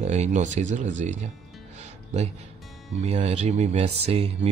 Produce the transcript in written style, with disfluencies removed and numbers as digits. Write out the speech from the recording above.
Ấy nó sẽ rất là dễ nhá. Đây, Realme C.